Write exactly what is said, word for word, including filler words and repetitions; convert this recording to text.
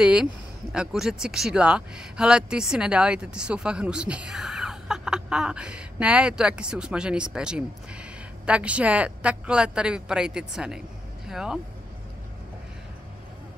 Ty kuřecí křídla, hele, ty si nedávejte, ty jsou fakt hnusný. Ne, je to jakýsi usmažený s peřím. Takže takhle tady vypadají ty ceny, jo.